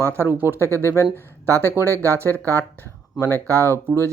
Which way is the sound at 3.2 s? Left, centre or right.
Left.